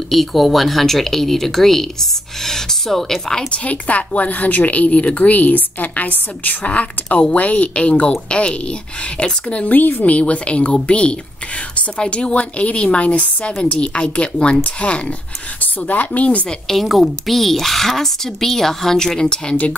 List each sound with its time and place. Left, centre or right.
0.1 s speech: centre
3.5 s a woman's voice: left
9.8 s a woman's voice: left
16.7 s speech: centre